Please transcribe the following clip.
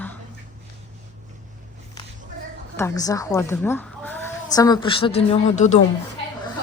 Так, заходимо. Це ми прийшли до нього додому.